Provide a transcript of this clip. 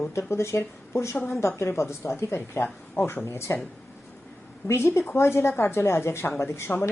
উত্তরপ্রদেশের পরিসংখ্যান দপ্তরের পদস্থ আধিকারিকরা অংশ নিয়েছেন। বিজেপি খোয়াই জেলা কার্যালয়ে আজ এক সাংবাদিক সম্মেলন।